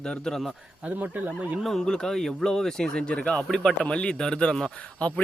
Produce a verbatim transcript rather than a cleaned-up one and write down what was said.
தரித்திரம் தான். அது மட்டும் இல்லாமல் இன்னும் உங்களுக்காக எவ்வளவோ விஷயம் செஞ்சிருக்கா. அப்படிப்பட்ட மல்லி தரித்திரம் தான். அப்படி.